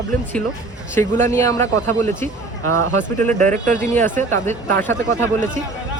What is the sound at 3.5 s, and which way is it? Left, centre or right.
Speech, right.